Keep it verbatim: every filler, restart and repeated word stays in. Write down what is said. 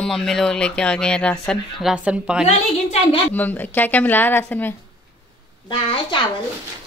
Mummy लोग लेके आ गए हैं राशन, राशन पानी। मम्मी क्या क्या मिला है राशन में? दाल चावल।